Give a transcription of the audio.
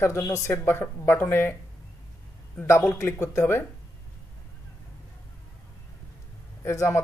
জন্য সেট বাটনে double click করতে হবে। এই যে।